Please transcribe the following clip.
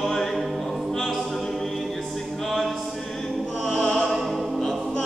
Pai, afasta de mim esse cálice. Pai,